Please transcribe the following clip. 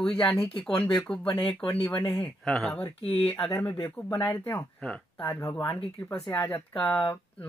वही जानी कि कौन बेवकूफ बने है, कौन नहीं बने है। हाँ, हाँ। काबर कि अगर मैं बेवकूफ बनाए रहते हूँ, हाँ। तो आज भगवान की कृपा से आज अतका।